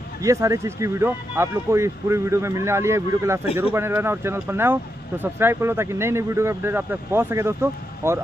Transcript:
ये सारे चीज़ की वीडियो आप लोग को इस पूरी वीडियो में मिलने वाली है। वीडियो के लास्ट तक जरूर बने रहना और चैनल पर नए हो तो सब्सक्राइब कर लो ताकि नई नई वीडियो का अपडेट आप तक पहुँच सके दोस्तों। और।